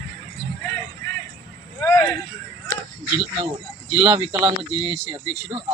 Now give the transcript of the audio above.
జిల్లా వికలాంగ జేఏసీ అధ్యక్షుడు.